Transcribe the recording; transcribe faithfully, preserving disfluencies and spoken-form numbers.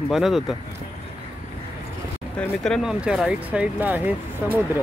बनत होतं. तर मित्रांनो, आमच्या राईट साईडला आहे समुद्र.